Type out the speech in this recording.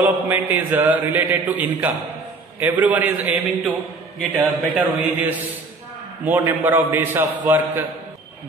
Development is related to income. Everyone is aiming to get a better wages, more number of days of work.